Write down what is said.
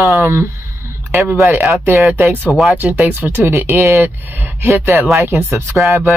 Everybody out there, thanks for watching. Thanks for tuning in. Hit that like and subscribe button.